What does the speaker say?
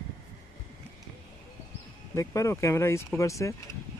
देख पा रहे हो कैमरा इस प्रकार से।